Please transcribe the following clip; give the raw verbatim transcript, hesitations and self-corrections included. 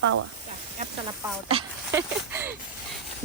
เปาอะ จ้ะแอปซาลาเปาจ้ะ。